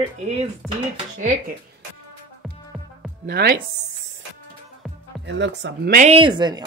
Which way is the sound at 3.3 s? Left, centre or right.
Right.